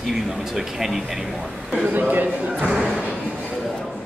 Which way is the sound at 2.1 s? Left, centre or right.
Right.